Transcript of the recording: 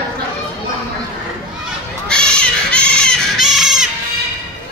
One more time.